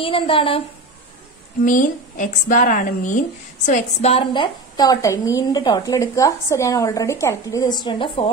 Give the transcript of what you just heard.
മീൻ എന്താണ്? മീൻ X bar ആണ് മീൻ. So X ബാറിന്റെ ടോട്ടൽ, മീനിന്റെ ടോട്ടൽ എടുക്കുക. സോ ഞാൻ ഓൾറെഡി കാൽക്കുലേറ്റ് ചെയ്തിട്ടുണ്ട്. 4.